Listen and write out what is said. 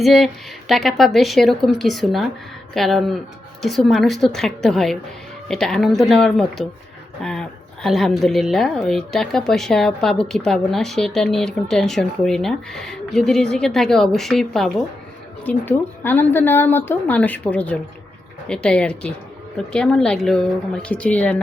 যে টাকা পাবে সেরকম কিছু না, কারণ কিছু মানুষ তো থাকতে হয় এটা আনন্দ নেওয়ার মতো। আলহামদুলিল্লাহ, ওই টাকা পয়সা পাবো কি পাবো না সেটা নিয়ে এরকম টেনশন করি না। যদি রিজিকে থাকে অবশ্যই পাবো, কিন্তু আনন্দ নেওয়ার মতো মানুষ প্রয়োজন, এটাই আর কি। তো কেমন লাগলো আমার খিচুড়ি রান্না?